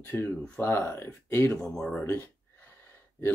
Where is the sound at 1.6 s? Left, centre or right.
Centre.